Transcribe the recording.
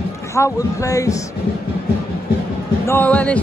Houghton Place, Niall Ennis.